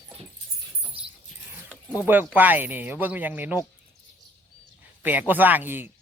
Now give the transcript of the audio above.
มาเบิ่งป้ายนี่ มาเบิ่งหยังนี่ นก แปลกกว่าช้างอีก